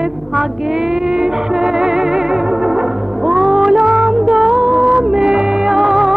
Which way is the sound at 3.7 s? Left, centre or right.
Centre.